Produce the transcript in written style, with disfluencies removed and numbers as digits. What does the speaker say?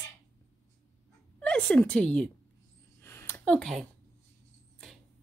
Listen to you. Okay.